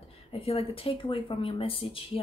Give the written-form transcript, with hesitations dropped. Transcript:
I feel like the takeaway from your message here